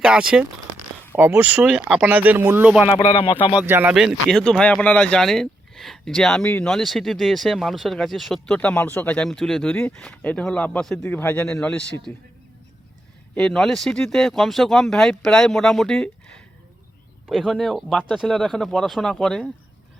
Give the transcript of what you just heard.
আছেন অবশ্যই আপনাদের মূল্যবান আপনারা মতামত জানাবেন। যেহেতু ভাই আপনারা জানেন যে আমি নলেজ সিটিতে এসে মানুষের কাছে সত্যটা মানুষের কাছে আমি তুলে ধরি। এটা হলো আব্বাস সিদ্দিকী ভাইজানের নলেজ সিটি। এই নলেজ সিটিতে কমসে কম ভাই প্রায় মোটামুটি এখানে বাচ্চা ছেলেরা এখানে পড়াশোনা করে।